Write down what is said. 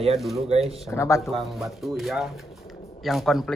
Ya dulu guys, sama Kena batu. Tukang batu ya. Yang konflik.